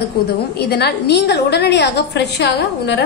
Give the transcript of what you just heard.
உதவும். இதனால் நீங்கள் உடனடியாக ஃப்ரெஷ்ஷாக உணர.